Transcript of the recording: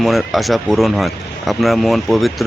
মনের আশা পূরণ হয়। আপনার মন পবিত্র।